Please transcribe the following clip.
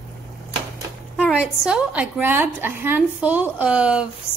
All right, so I grabbed a handful of